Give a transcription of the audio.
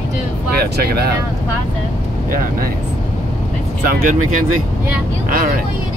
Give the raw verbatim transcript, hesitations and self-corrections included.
Do Yeah, check it out. Plaza. Yeah, nice. Sound good, Mackenzie? Yeah. All right.